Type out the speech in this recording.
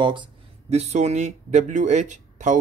Box, this Sony WH-1000.